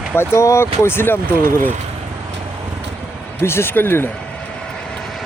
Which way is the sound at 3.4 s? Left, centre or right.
Left.